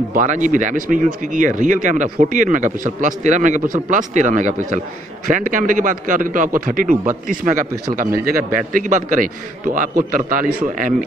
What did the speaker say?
12 GB RAM इसमें use की गई है। Rear camera 48 megapixel plus 13 megapixel plus 13 megapixel। Front कैमरे की बात करें तो आपको 32 मेगापिक्सल का मिल जाएगा। बैटरी की बात करें तो आपको 4300 mAh।